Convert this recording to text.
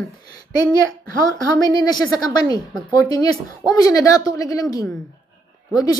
10 year, how many na siya sa company? Mag 14 years. Wa mo siya nadato lagi lang ging. Wa gyud.